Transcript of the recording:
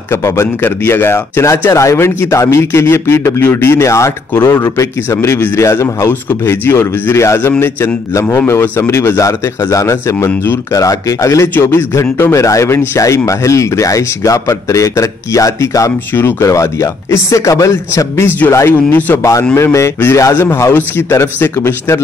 का पाबंद कर दिया गया। चनाचा रायविंड की तामीर के लिए PWD ने 8 करोड़ रुपए की समरी वज़ीर आज़म हाउस को भेजी और वज़ीर आज़म ने चंद लम्हों में वो समरी वज़ारत खजाना से मंजूर करा के अगले 24 घंटों में रायविंड शाही महल रिहाइश गाह पर तरक्कियाती काम शुरू करवा दिया। इससे कबल 26 जुलाई 1992 में वज़ीर आज़म हाउस की तरफ से कमिश्नर।